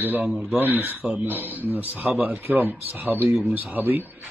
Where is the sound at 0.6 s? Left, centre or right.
Right.